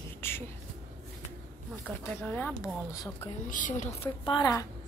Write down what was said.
Gente, eu quero pegar minha bola, só que eu não sei onde ela foi parar.